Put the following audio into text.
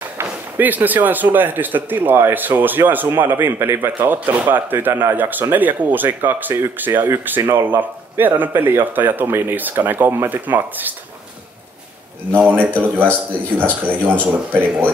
Business Joensuu lehdistötilaisuus. Joensuun Maila Vimpelin veto. Ottelu päättyi tänään jakso 4-6, 2-1 ja 1-0. Vierainen pelijohtaja Tomi Niskanen, kommentit matsista. No onnittelut Jyväskylän Joensuulle.